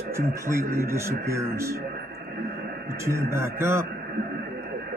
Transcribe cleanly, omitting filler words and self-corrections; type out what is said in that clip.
Completely disappears. You tune it back up.